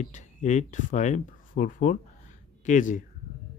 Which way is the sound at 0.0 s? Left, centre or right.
Left.